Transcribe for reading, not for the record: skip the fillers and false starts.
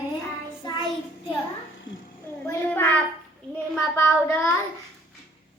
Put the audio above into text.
साहित्य: निरमा पावडर.